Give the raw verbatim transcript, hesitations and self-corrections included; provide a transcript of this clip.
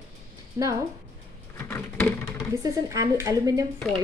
Now this is an alu- aluminum foil.